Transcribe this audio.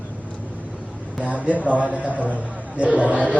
น้ำเรียบร้อยนะครับกำลังเรียบร้อยแล้วก็